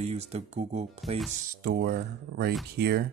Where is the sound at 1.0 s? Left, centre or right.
Centre.